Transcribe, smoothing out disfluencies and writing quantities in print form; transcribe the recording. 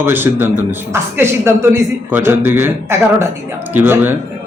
কবে সিদ্ধান্ত নিয়েছেন? আজকে সিদ্ধান্ত নিয়েছি। কয়টার দিকে? 11টার দিকে। কিভাবে?